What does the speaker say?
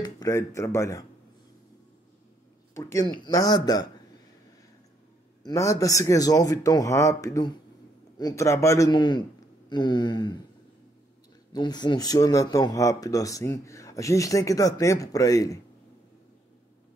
Para ele trabalhar. Porque nada se resolve tão rápido. Um trabalho não funciona tão rápido assim. A gente tem que dar tempo para ele.